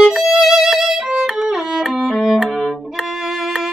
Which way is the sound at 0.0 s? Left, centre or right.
Centre.